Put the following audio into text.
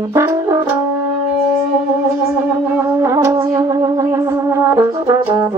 (no speech)